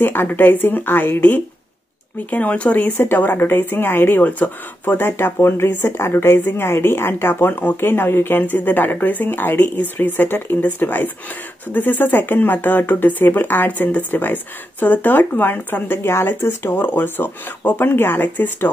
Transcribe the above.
The advertising ID. We can also reset our advertising ID also. For that, tap on reset advertising ID and tap on OK. Now you can see that advertising ID is resetted in this device. So this is the second method to disable ads in this device. So the third one, from the Galaxy Store also. Open Galaxy Store.